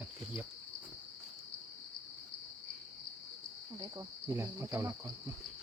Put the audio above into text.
นั่นก็เหยียบ เอาได้ก่อน นี่แหละ เอาเจ้าละก่อน